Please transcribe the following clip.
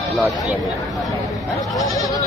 Last वाले।